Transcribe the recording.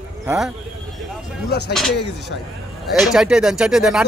হ্যাঁ, মূলা 60 টাকা কেজি। 60। এই চারটাই দেন, চারটাই দেন। আর।